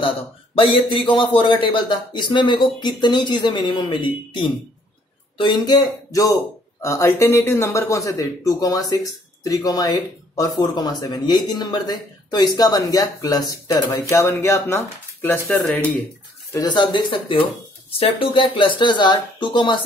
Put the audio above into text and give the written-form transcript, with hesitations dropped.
बताता हूँ भाई, ये 3, 4 का टेबल था, इसमें मेरे को कितनी चीजें मिनिमम मिली, 3। तो इनके जो अल्टरनेटिव नंबर कौन से थे, 2, 6, 3, 8 और 4, 7, यही 3 नंबर थे। तो इसका बन गया क्लस्टर। भाई क्या बन गया अपना क्लस्टर, रेडी है। तो जैसा आप देख सकते हो स्टेप 2 क्या है, क्लस्टर्स are 2,